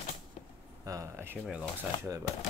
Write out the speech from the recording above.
啊，actually 未攞晒出嚟，but。